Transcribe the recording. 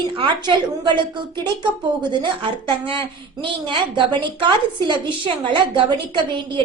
ஆற்றல் உங்களுக்கு கிடைக்க போகுதுன்னு அர்த்தங்க. நீங்க கவனிக்காத சில விஷயங்களை கவனிக்க வேண்டிய